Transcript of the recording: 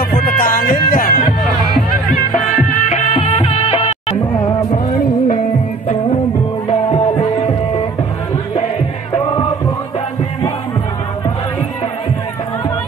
Photo कहाँ ले लिया?